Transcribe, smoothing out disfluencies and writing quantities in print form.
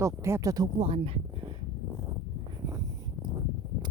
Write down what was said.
ตกแทบจะทุกวัน